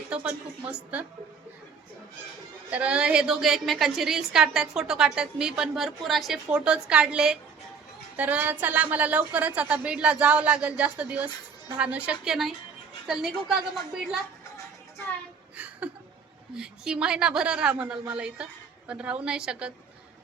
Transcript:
तो पण खूप मस्त. तर हे दोघे एकमेकांचे रील्स काढतायत, फोटो काढतायत. मी पण भरपूर असे फोटोज काढले. तर चला, मला लवकरच आता बीडला जावं लागेल, जास्त दिवस राहणं शक्य नाही. चल, निघू का ग मग बीडला? ही महिनाभर राहा म्हणाल मला इथं, पण राहू नाही शकत.